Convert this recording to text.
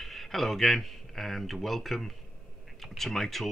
Hello again and welcome to my tour.